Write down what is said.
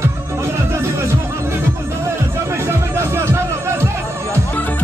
Abra destê we ji bo xatirê bûk û zavê. Çepik, çepik, destê we.